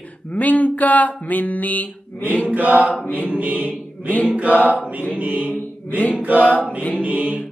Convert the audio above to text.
Minka minni. Minka minni. Minka minni. Minka minni.